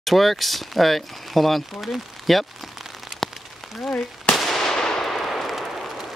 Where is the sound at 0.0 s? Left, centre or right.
Centre.